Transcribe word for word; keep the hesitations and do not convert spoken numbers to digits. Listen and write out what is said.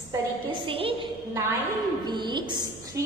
इस तरीके से nine weeks three.